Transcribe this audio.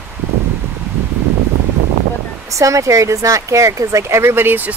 But that cemetery does not care because, like, everybody's just